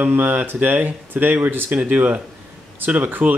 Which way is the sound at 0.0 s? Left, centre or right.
Right.